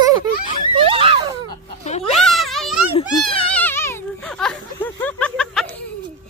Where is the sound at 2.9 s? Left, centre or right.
Left.